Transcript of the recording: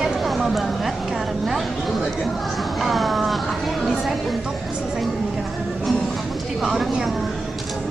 Itu lama banget karena aku decide untuk selesai pendidikan aku dulu. Aku tuh tipe orang yang